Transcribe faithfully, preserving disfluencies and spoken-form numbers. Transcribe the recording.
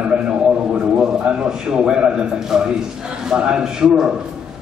Ran all over the world. I'm not sure where Raja Petra is, but I'm sure.